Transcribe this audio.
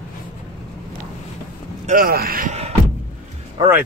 All right.